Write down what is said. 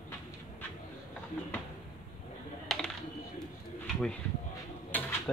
Wi.